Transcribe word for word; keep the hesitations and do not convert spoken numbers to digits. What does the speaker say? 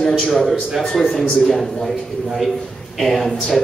Nurture others. That's where things, again, like Ignite and TED.